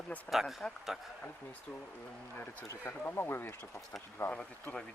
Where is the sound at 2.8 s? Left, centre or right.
Left.